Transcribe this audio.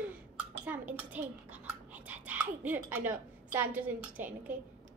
Sam, entertain. Come on, entertain. I know. Sam, just entertain, okay?